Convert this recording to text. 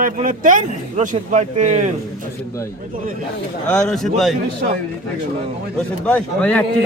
2.75, রশিদ ভাই 3। রশিদ ভাই, রশিদ ভাই।